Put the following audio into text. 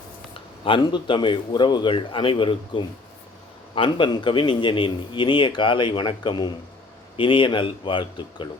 அன்பு தமிழ் உறவுகள் அனைவருக்கும் அன்பன் கவிநெஞ்சனின் இனிய காலை வணக்கமும் இனிய நல் வாழ்த்துக்களும்.